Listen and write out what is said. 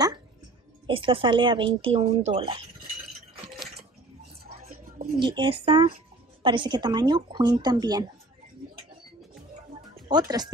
Esta sale a $21. Y esta parece que tamaño queen también. Otras.